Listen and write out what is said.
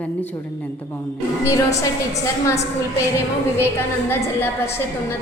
ఇవన్నీ చూడండి ఎంత బాగున్నాయి. నిరోష టీచర్. మా స్కూల్ పేరేమో వివేకానంద జిల్లా పరిషత్ ఉన్నత.